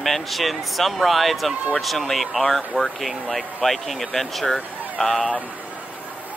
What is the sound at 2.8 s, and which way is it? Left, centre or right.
Speech, left.